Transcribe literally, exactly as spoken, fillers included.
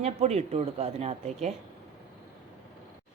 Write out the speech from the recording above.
മഞ്ഞപ്പൊടി ഇട്ട് കൊടുക്കുക അതിനകത്തേക്ക്.